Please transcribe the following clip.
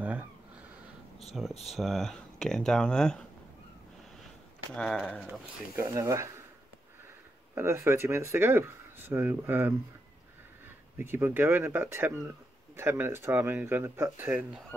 There. So it's getting down there, and obviously we've got another 30 minutes to go. So we keep on going. About 10 minutes time, I'm going to put in.